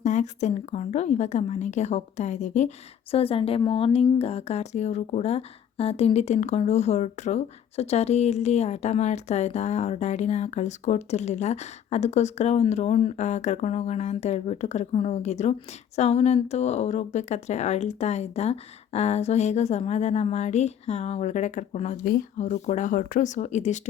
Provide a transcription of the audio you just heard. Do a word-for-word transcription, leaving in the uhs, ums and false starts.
Snacks ತಿನ್ಕೊಂಡು ಇವಾಗ ಮನೆಗೆ ಹೋಗ್ತಾ ಇದ್ದೀವಿ. So Sunday morning ಕಾರ್ತಿಯವರು ಕೂಡ ತಿಂಡಿ ತಿನ್ಕೊಂಡು ಹೊರಟರು. ಸೊ ಚರಿ ಇಲ್ಲಿ ಆಟ ಮಾಡ್ತಾ ಇದ್ದ, ಅವ್ರ ಡ್ಯಾಡಿನ ಕಳಿಸ್ಕೊಡ್ತಿರ್ಲಿಲ್ಲ. ಅದಕ್ಕೋಸ್ಕರ ಒಂದು ರೌಂಡ್ ಕರ್ಕೊಂಡು ಹೋಗೋಣ ಅಂತ ಹೇಳ್ಬಿಟ್ಟು ಕರ್ಕೊಂಡು ಹೋಗಿದ್ರು. ಸೊ ಅವನಂತೂ ಅವ್ರು ಹೋಗ್ಬೇಕಾದ್ರೆ ಅಳ್ತಾ ಇದ್ದ. ಸೊ ಹೇಗೋ ಸಮಾಧಾನ ಮಾಡಿ ಒಳಗಡೆ ಕರ್ಕೊಂಡು ಹೋದ್ವಿ, ಅವರು ಕೂಡ ಹೊರಟರು. ಸೊ ಇದಿಷ್ಟು.